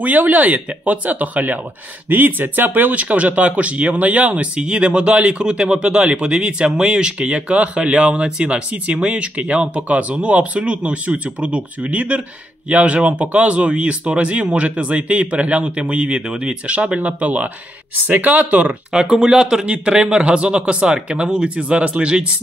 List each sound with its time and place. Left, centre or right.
0.0 s speech: right
18.7 s speech: right